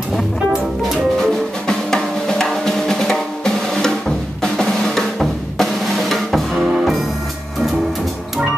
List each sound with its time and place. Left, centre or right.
1.2 s drum: centre